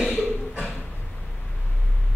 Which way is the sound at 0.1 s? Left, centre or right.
Right.